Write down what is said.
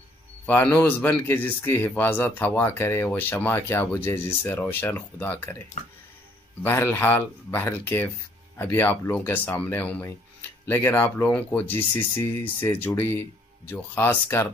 फानूस बन के जिसकी हिफाजत हवा करे, वो शमा क्या बुझे जिसे रोशन खुदा करे। बहरहाल बहरकैफ अभी आप लोगों के सामने हूँ मैं, लेकिन आप लोगों को GCC से जुड़ी जो ख़ास कर।